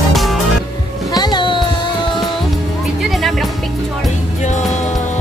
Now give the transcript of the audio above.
Hello! Video din namin ako picture. Video.